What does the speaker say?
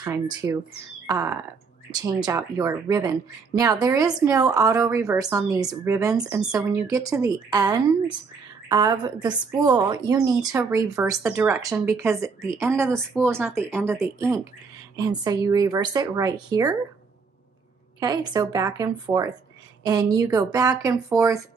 Time to change out your ribbon. Now there is no auto reverse on these ribbons, and so when you get to the end of the spool, you need to reverse the direction because the end of the spool is not the end of the ink. And so you reverse it right here. Okay, so back and forth, and you go back and forth.